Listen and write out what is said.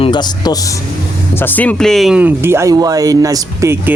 Gastos sa simpleng DIY na speaker.